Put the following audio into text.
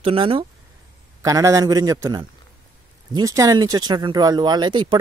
చెప్తున్నాను, కన్నడ దాని గురించి చెప్తున్నాను. న్యూస్ ఛానల్ నుంచి వచ్చినటువంటి వాళ్ళైతే ఇప్పటి